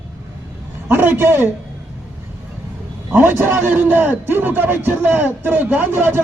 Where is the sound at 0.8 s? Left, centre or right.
Right.